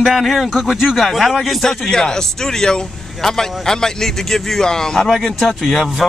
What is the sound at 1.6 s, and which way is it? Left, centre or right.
Speech, centre.